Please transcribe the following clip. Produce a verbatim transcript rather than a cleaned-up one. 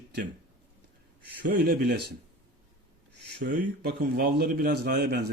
Şöyle bilesin. Şöyle, bakın vavları biraz ra'ya benzer.